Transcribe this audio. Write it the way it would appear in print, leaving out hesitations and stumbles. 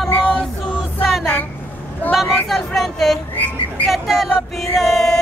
Vamos, Susana, vamos al frente, que te lo pide.